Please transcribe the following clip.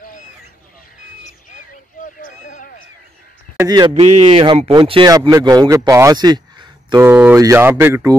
जी अभी हम पहुंचे हैं अपने गांव के पास ही, तो यहाँ पे एक।